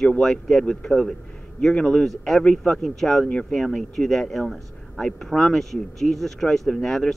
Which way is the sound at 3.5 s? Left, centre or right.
Centre.